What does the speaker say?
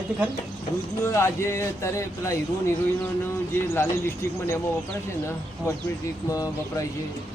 ખરી? દૂધનું આજે અત્યારે પેલા હીરો હિરોઈનોનું જે લાલી લિપસ્ટિકમાં ને એમાં વપરાય છે ને, કોસ્મેટિકમાં વપરાય છે.